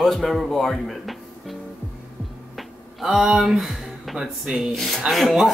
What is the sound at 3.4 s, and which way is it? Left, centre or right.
Speech, centre.